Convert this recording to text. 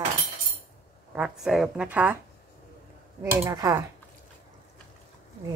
ตักเสิร์ฟนะคะ นี่นะคะ